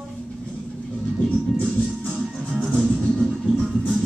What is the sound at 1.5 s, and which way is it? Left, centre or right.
Music, centre.